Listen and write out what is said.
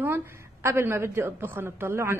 قبل ما بدي اطبخهم بطلعهم.